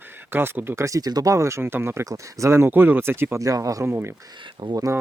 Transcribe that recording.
Краску, краситель додали, що він там, наприклад, зеленого кольору, це типа для агрономів. Вот. На